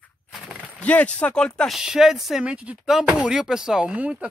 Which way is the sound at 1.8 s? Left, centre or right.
Centre.